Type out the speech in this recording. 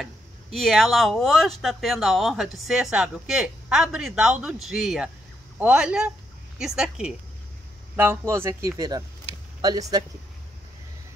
E ela hoje está tendo a honra de ser, sabe o quê? A bridal do dia. Olha isso daqui. Dá um close aqui, virando. Olha isso daqui.